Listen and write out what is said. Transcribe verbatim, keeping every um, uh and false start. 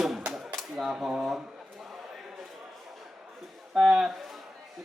นักกีฬาพร้อม สิบแปด